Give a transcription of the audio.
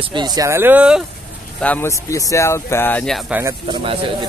Spesial, halo. Tamu spesial banyak banget, termasuk.